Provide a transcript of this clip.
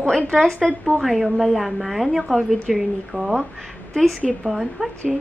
Kung interested po kayo malaman yung COVID journey ko, please keep on watching!